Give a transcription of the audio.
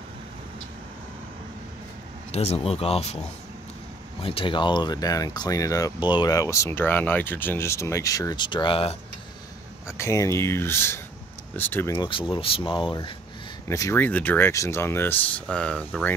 It doesn't look awful. Might take all of it down and clean it up, blow it out with some dry nitrogen just to make sure it's dry. I can use, this tubing looks a little smaller. And if you read the directions on this, the rain